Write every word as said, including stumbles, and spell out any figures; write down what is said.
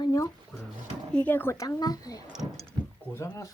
아니요. 그래요. 이게 고장났어요. 고장났어.